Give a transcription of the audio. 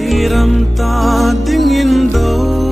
Ram ta dingin do.